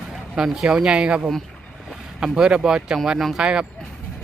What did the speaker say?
ดอนเขียวใหญ่ครับผม อำเภอตะบอจังหวัดหนองคายครับ